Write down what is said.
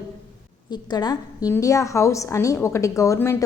ఇక్కడ India house అని ఒకటి గవర్నమెంట్.